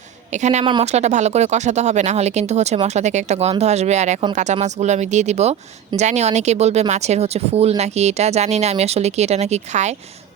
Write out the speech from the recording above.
এখানে আমার মশলাটা ভালো করে কষাতে হবে, না হলে কিন্তু হচ্ছে মশলা থেকে একটা গন্ধ আসবে। আর এখন কাঁচা মাছগুলো আমি দিয়ে দিব। জানি অনেকে বলবে মাছের হচ্ছে ফুল নাকি এটা, জানি না আমি আসলে কি এটা নাকি খায়।